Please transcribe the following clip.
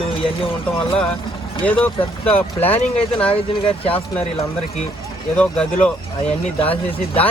ఇవన్నీ ఉండటం వల్ల ఏదో పెద్ద ప్లానింగ్ అయితే నాగార్జున గారు చేస్తున్నారు. వీళ్ళందరికీ ఏదో గదిలో అవన్నీ దాచేసి.